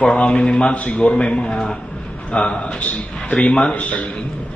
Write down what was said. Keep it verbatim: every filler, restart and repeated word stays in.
For how many months? Siguro may mga uh, three months.